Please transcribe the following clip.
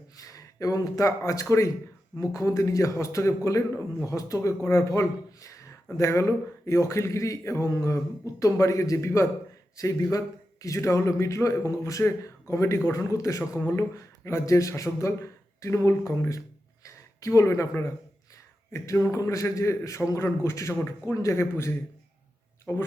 এবং তা আজ করেই মুখ্যমন্ত্রী নিজে হস্তক্ষেপ করলেন। হস্তক্ষেপ করার ফল দেখা গেল এই অখিল গিরি এবং উত্তম বারিকের যে বিবাদ, সেই বিবাদ কিছুটা হলো মিটলো এবং অবশ্যই কমিটি গঠন করতে সক্ষম হলো রাজ্যের শাসক দল তৃণমূল কংগ্রেস। কী বলবেন আপনারা, এই তৃণমূল কংগ্রেসের যে সংগঠন, গোষ্ঠী সংগঠন কোন জায়গায় পৌঁছেছে? অবশ্যই।